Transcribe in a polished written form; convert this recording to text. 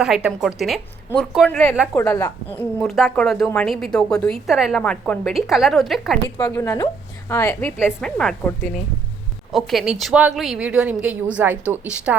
Item ಕೊಡ್ತೀನಿ. ಮುರ್ಕೊಂಡ್ರೆ ಎಲ್ಲ ಕೊಡಲ್ಲ. ಮುರ್ದಾಕೊಳ್ಳೋದು, ಮಣಿ ಬಿದ್ದೋಗೋದು, ಈ ಥರ ಎಲ್ಲ ಮಾಡ್ಕೊಳ್ಬೇಡಿ. ಕಲರ್ ಹೋದರೆ ಖಂಡಿತವಾಗ್ಲೂ ನಾನು ರೀಪ್ಲೇಸ್ಮೆಂಟ್ ಮಾಡಿಕೊಡ್ತೀನಿ. ಓಕೆ, ನಿಜವಾಗ್ಲೂ ಈ ವಿಡಿಯೋ ನಿಮಗೆ ಯೂಸ್ ಆಯಿತು, ಇಷ್ಟ.